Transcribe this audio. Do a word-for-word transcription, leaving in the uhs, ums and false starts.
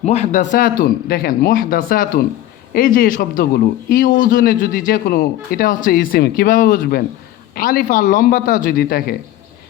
মুহদাসাতুন, দেখেন মুহদাসাতুন, এই যে শব্দগুলো এই ওজনে যদি যে কোনো, এটা হচ্ছে ইসিম। কীভাবে বুঝবেন? আলিফ আর লম্বাতা যদি থাকে।